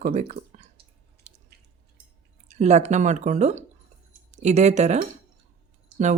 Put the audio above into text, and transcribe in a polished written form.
ಮಾಡ್ಕೋಬೇಕು. ಲಾಕ್ನ ಮಾಡಿಕೊಂಡು ಇದೇ ಥರ ನಾವು.